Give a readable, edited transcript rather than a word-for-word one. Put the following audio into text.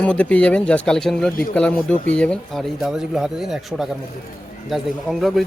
মধ্যে পেয়ে যাবেন জাস্ট কালেকশনগুলো, ডিপ কালার মধ্যেও পেয়ে যাবেন। আর এই দাদা যেগুলো হাতে দিন 100 টাকার মধ্যে। জাস্ট দেখুন অঙ্গগুলি।